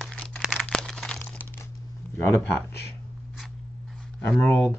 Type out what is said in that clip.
We got a patch. Emerald.